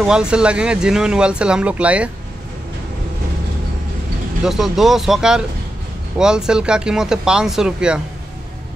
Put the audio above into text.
वाल सेल लगेंगे, जेन्युइन वाल सेल हम लोग लाए दोस्तों। दो सॉकर वाल सेल का कीमत है 500 रुपया।